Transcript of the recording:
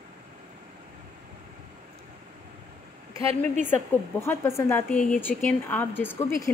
घर में भी सबको बहुत पसंद आती है ये चिकन। आप जिसको भी।